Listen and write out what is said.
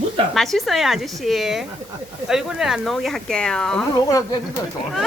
맛있어요, 아저씨. 얼굴은 안 나오게 할게요. 얼굴 오고 됩니다.